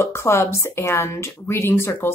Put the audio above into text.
Book clubs and reading circles.